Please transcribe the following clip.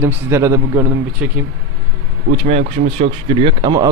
Sizlere de bu görünümü bir çekeyim. Uçmayan kuşumuz çok şükür yok ama.